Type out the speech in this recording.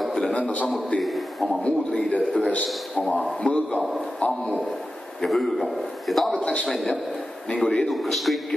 Nõnda samuti oma muud riided ühes oma mõõga, ammu ja vööga. Ja Taavet läks välja ning oli edukas kõikjal.